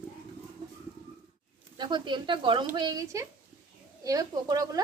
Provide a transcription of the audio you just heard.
দেখো তেলটা গরম হয়ে গেছে, এবার পকোড়াগুলো।